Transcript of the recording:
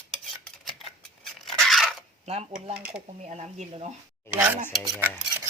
น้ำอุ่นล้างครกบ่มีเอาน้ำเย็นแล้วเนาะ ใส่ยา